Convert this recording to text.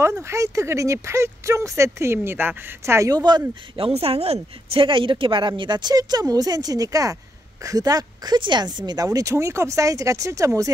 화이트 그린이 8종 세트입니다. 자, 요번 영상은 제가 이렇게 말합니다. 7.5cm니까 그닥 크지 않습니다. 우리 종이컵 사이즈가 7.5cm.